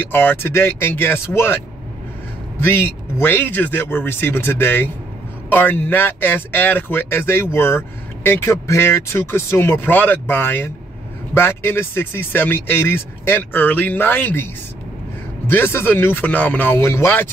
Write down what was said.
Are today. And guess what? The wages that we're receiving today are not as adequate as they were in compared to consumer product buying back in the 60s, 70s, 80s, and early 90s. This is a new phenomenon. When